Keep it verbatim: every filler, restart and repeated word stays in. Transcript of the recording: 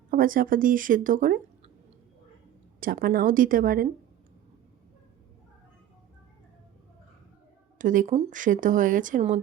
আবার চাপা দিয়ে সেদ্ধ করে, চাপা নাও দিতে পারেন। তো দেখুন সেদ্ধ হয়ে গেছে। এর মধ্যে।